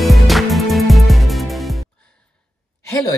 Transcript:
Hey Leute.